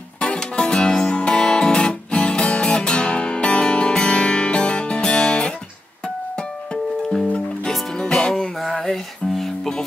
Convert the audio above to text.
It's been a long night, but